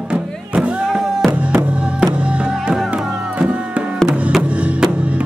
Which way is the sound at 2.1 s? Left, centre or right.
Centre.